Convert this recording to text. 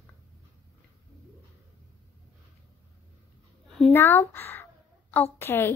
Now, okay.